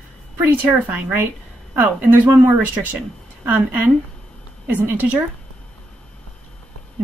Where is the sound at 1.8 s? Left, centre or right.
Right.